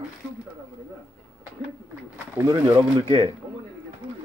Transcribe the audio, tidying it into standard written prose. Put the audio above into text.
오늘은 여러분들께